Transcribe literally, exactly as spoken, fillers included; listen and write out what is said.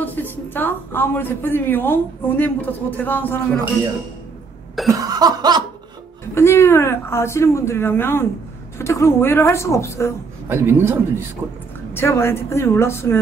진짜 아무리 대표님이 어? 연예인보다 더 대단한 사람이라고 아니야. 해도 대표님을 아시는 분들이라면 절대 그런 오해를 할 수가 없어요. 아니, 믿는 사람들도 있을걸? 제가 만약 대표님을 몰랐으면.